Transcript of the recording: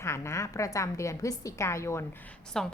ถานะประจำเดือนพฤศจิกายน